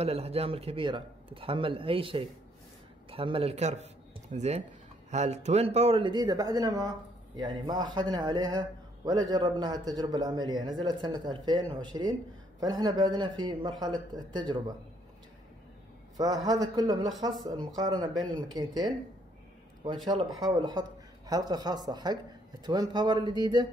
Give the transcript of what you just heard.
الأحجام الكبيرة، تتحمل أي شيء، تتحمل الكرف. زين، هال Twin Power الجديدة بعدنا ما أخذنا عليها ولا جربناها التجربة العملية، نزلت سنة 2020، فنحن بعدنا في مرحلة التجربة. فهذا كله ملخص المقارنة بين الماكينتين، وإن شاء الله بحاول أحط حلقة خاصة حق ال Twin Power الجديدة.